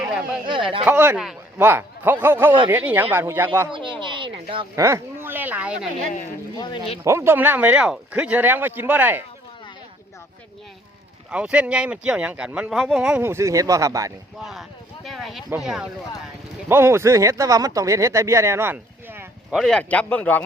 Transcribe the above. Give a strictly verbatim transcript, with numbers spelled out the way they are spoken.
เขาเอิ้นว่าเขาเขาเขาเอิ้นเห็ดอีหยังบาดหูจักบ่ หมูใหญ่ๆน่ะดอก ฮะ หมูหลายๆน่ะเนี่ยบ่แม่นเห็ด ผมต้มน้ำไว้แล้ว คือแสดงว่ากินบ่ได้ บ่หลายกินดอกเส้นใหญ่ เอาเส้นใหญ่มันเกี่ยวหยังกัน มันเฮาบ่เฮาฮู้ซื้อเห็ดบ่ครับบาดนี้ บ่แต่ว่าเฮ็ด บ่ฮู้ เดียวโลดบาดนี้ บ่ฮู้ซื้อเห็ดแต่ว่ามันต้องเห็ดเห็ดไตเบี้ยแน่นอน เบี้ย ขออนุญาตจับเบิ่งดอก